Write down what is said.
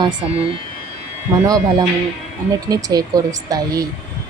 మనోబలము అన్నిటినీ చేకూరుస్తాయి.